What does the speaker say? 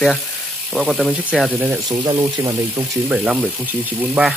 Xe. Các bạn quan tâm đến chiếc xe thì liên hệ số Zalo trên màn hình 0975 709 943.